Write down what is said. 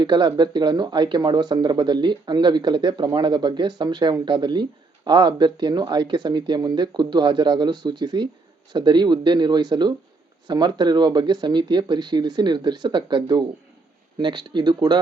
ಅಂಗವಿಕಲ ಅಭ್ಯರ್ಥಿಗಳನ್ನು ಆಯ್ಕೆ ಮಾಡುವ ಸಂದರ್ಭದಲ್ಲಿ ಅಂಗವಿಕಲತೆಯ ಪ್ರಮಾಣದ ಬಗ್ಗೆ ಸಂಶಯ ಉಂಟಾದಲ್ಲಿ ಆ ಅಭ್ಯರ್ಥಿಯನ್ನು ಆಯ್ಕೆ ಸಮಿತಿಯ ಮುಂದೆ ಖುದ್ದು ಹಾಜರಾಗಲು ಸೂಚಿಸಿ ಸದರಿ ಹುದ್ದೆ ನಿರ್ವಹಿಸಲು ಸಮರ್ಥರಿರುವ ಬಗ್ಗೆ ಸಮಿತಿಯೇ ಪರಿಶೀಲಿಸಿ ನಿರ್ಧರಿಸತಕ್ಕದ್ದು. ನೆಕ್ಸ್ಟ್, ಇದು ಕೂಡ.